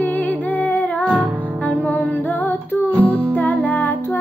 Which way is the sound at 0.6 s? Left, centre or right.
Left.